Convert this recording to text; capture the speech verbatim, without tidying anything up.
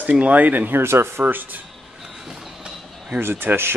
Light, and here's our first, here's a test shot.